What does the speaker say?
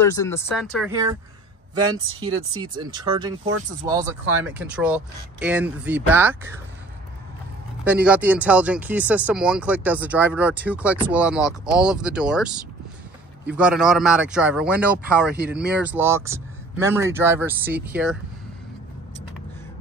In the center here, vents, heated seats, and charging ports, as well as a climate control in the back. Then you got the intelligent key system. One click does the driver door, two clicks will unlock all of the doors. You've got an automatic driver window, power heated mirrors, locks, memory driver's seat here.